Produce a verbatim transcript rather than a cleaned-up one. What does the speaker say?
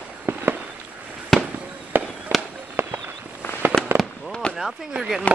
Oh, now things are getting